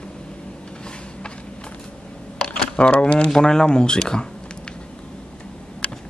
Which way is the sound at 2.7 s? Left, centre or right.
Left.